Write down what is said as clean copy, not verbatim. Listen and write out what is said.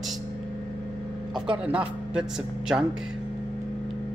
I've got enough bits of junk.